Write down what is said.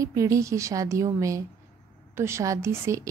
पीढ़ी की शादियों में तो शादी से।